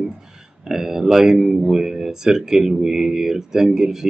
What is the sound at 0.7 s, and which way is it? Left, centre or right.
Speech, centre.